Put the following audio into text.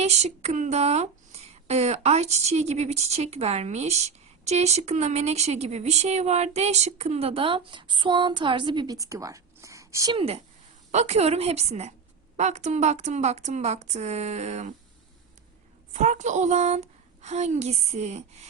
Şıkkında ayçiçeği gibi bir çiçek vermiş. C şıkkında menekşe gibi bir şey var. D şıkkında da soğan tarzı bir bitki var. Şimdi bakıyorum hepsine. Baktım, baktım, baktım, baktım. Farklı olan hangisi?